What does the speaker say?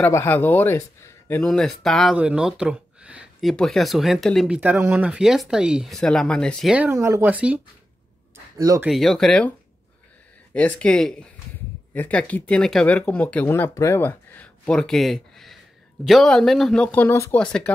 Trabajadores en un estado, en otro. Y pues que a su gente le invitaron a una fiesta y se la amanecieron, algo así. Lo que yo creo es que aquí tiene que haber como que una prueba, porque yo al menos no conozco a.